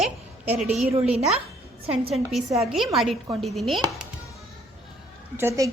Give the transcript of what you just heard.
ಎರಡು ಈರುಳ್ಳಿನ ಸಣ್ಣ ಸಣ್ಣ ಪೀಸಾಗಿ ಮಾಡಿಟ್ಕೊಂಡಿದ್ದೀನಿ. ಜೊತೆಗೆ.